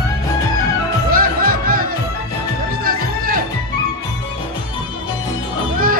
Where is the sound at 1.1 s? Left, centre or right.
Right.